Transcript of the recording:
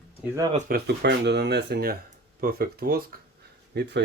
І зараз приступаємо до нанесення Perfect Vosk від.